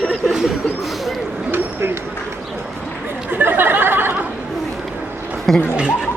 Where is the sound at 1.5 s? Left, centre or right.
Right.